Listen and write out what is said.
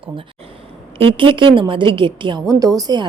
இட்லிக்கு இந்த மாதிரி கெட்டியாகவும் தோசையாக.